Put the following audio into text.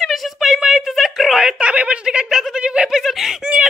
Тебя сейчас поймают и закроют там, и больше никогда туда не выпустят. Нет!